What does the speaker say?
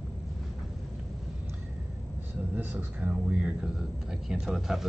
So this looks kind of weird because I can't tell the top of